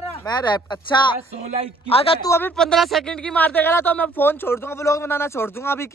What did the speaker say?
मैं रैप। अच्छा अगर तू अभी 15 सेकंड की मार देगा ना तो मैं फोन छोड़ दूंगा, व्लॉग बनाना छोड़ दूंगा अभी।